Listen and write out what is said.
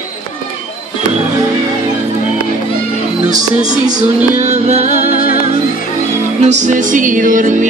No sé si soñaba, no sé si dormía.